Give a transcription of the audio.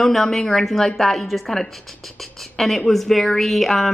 No numbing or anything like that. You just kind of, and it was very